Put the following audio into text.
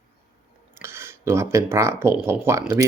ดูครับเป็นพระผงของขวัญนะพี่